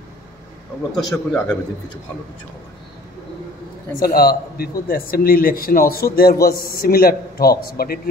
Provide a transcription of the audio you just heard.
আমরা প্রত্যাশা করি আগামী দিন কিছু ভালো কিছু হবে। Sir, before the assembly election also there was similar talks, but it